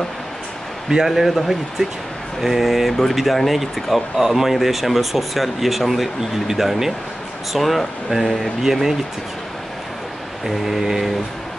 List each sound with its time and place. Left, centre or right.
0.8 s speech: centre
10.4 s speech: centre